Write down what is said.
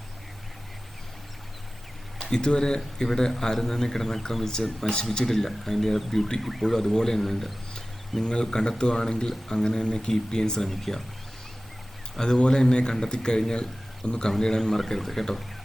ഇതുവരെ ഇവിടെ ആരും തന്നെ കിടന്നാക്രമിച്ച് നശിപ്പിച്ചിട്ടില്ല. അതിന്റെ ബ്യൂട്ടി ഇപ്പോഴും അതുപോലെ തന്നെയുണ്ട്. നിങ്ങൾ കണ്ടെത്തുകയാണെങ്കിൽ അങ്ങനെ തന്നെ കീപ്പ് ചെയ്യാൻ ശ്രമിക്കുക. അതുപോലെ തന്നെ കണ്ടെത്തിക്കഴിഞ്ഞാൽ ഒന്ന് കമൻറ്റ് ഇടാൻ മറക്കരുത് കേട്ടോ.